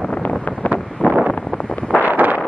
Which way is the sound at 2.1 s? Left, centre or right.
Right.